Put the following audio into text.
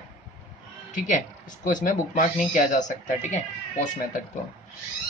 ठीक है, इसको इसमें बुकमार्क नहीं किया जा सकता, ठीक है, पोस्ट मेथड को।